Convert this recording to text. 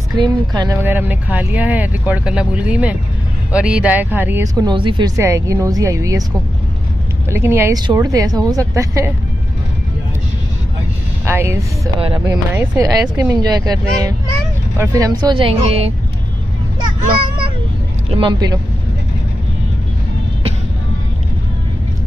Ice cream खाना वगैरह हमने खा लिया है, रिकॉर्ड करना भूल गई मैं। और ये दाया खा रही है, इसको नोजी फिर से आएगी, नोजी आई हुई है इसको, लेकिन ये आइस छोड़ दे, ऐसा हो सकता है आइस। और अभी हम ice cream enjoy कर रहे हैं और फिर हम सो जाएंगे। लो लो मम पी लो।